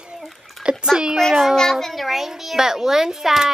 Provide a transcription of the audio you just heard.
A 2-year-old. But one side.